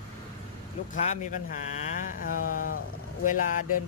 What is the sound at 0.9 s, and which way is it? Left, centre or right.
Speech, left.